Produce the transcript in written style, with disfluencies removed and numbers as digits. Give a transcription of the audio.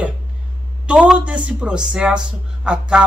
Todo esse processo acaba.